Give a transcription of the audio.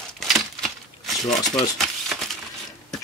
It's right, I suppose. A